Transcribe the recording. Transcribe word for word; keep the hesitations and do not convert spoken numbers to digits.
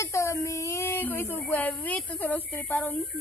De mi hijo y sus huevitos se los treparon.